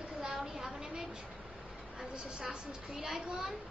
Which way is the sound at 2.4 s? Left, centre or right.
Centre.